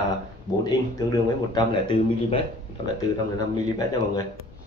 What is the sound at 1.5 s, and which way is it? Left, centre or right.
Speech, centre.